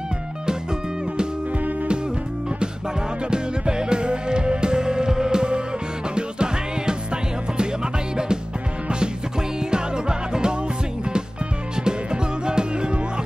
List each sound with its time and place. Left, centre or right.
3.3 s music: right
9.7 s music: right
11.7 s music: right